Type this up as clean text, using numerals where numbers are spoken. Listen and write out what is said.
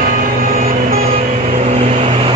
(no speech)